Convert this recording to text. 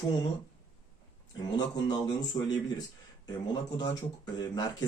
Çoğunu Monaco'nun aldığını söyleyebiliriz. Monaco daha çok merkez.